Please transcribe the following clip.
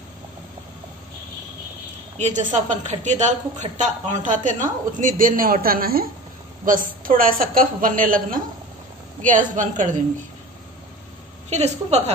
ये जैसा अपन खट्टी दाल को खट्टा औंटाते ना, उतनी देर नहीं औंटाना है, बस थोड़ा सा कफ बनने लगना, गैस बंद कर दूंगी। फिर इसको पका।